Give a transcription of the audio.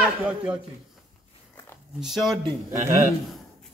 Okay. Shodi.